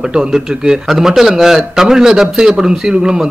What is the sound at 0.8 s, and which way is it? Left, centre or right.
A man's voice, centre.